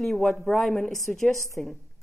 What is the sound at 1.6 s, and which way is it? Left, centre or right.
Speech, left.